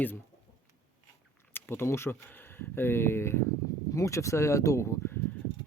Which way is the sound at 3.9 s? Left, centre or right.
Left.